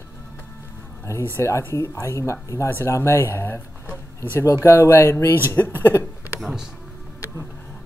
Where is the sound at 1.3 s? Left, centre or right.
Left.